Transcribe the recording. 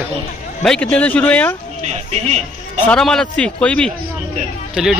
भाई कितने से शुरू है यहाँ? सारा माल 80, कोई भी। चलिए।